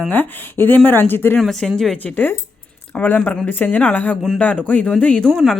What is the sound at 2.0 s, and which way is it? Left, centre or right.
A man's voice, left.